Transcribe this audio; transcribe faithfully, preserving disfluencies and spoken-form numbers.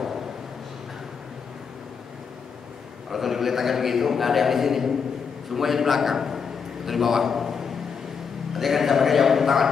Kalau sudah digeletakan begitu, nggak ada yang di sini. Semuanya di belakang atau di bawah. Nanti akan disampaikan jawaban tangan.